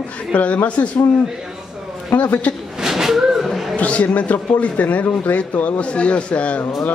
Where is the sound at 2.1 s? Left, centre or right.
Left.